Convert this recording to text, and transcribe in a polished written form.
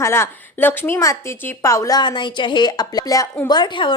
लक्ष्मी मातेची पावलं आणायची आहे आपल्या उंबरठ्यावर.